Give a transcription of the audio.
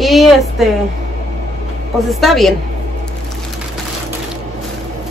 Y pues está bien.